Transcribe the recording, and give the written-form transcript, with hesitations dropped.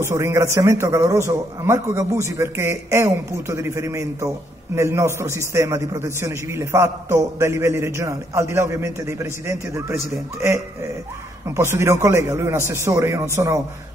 Un ringraziamento caloroso a Marco Gabusi perché è un punto di riferimento nel nostro sistema di protezione civile fatto dai livelli regionali, al di là ovviamente dei presidenti e del presidente. E non posso dire un collega, lui è un assessore, io non sono